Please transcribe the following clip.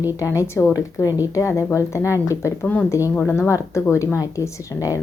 വേണ്ടിയിട്ടാണ്, ചോറിക്ക് വേണ്ടിയിട്ട്. അതേപോലെ തന്നെ അണ്ടിപ്പരിപ്പും മുന്തിരിയും കൂടെ ഒന്ന് വറുത്ത് കോരി മാറ്റി വെച്ചിട്ടുണ്ടായിരുന്നു.